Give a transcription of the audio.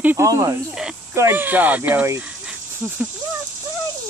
Almost. Good job, Yoey.